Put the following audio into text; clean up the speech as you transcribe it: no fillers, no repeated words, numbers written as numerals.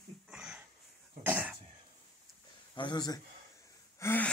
Ai se on se.